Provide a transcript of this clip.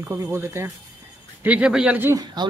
इनको भी बोल देते हैं। ठीक है भैया जी।